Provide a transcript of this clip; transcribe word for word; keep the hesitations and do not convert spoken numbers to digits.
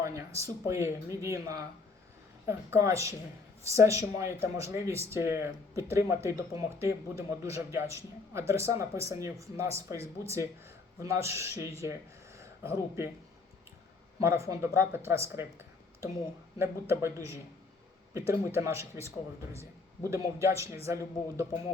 Супи, мівіна, е, каші, все, що маєте можливість е, підтримати і допомогти, будемо дуже вдячні. Адреса написані в нас в Фейсбуці, в нашій групі «Марафон добра Петра Скрипки». Тому не будьте байдужі, підтримуйте наших військових, друзі. Будемо вдячні за любу допомогу.